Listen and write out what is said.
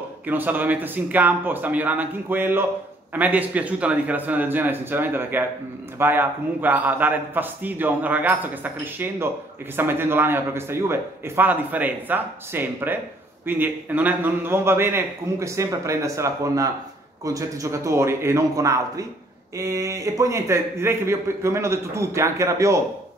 che non sa dove mettersi in campo, sta migliorando anche in quello. A me è dispiaciuta una dichiarazione del genere, sinceramente, perché vai comunque a dare fastidio a un ragazzo che sta crescendo e che sta mettendo l'anima per questa Juve e fa la differenza, sempre. Quindi non va bene comunque sempre prendersela con certi giocatori e non con altri. E poi niente, direi che vi ho più o meno detto tutti, anche Rabiot.